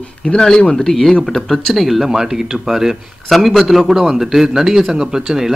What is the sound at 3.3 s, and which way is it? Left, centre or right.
A man's voice, centre.